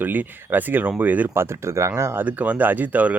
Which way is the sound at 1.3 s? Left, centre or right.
Right.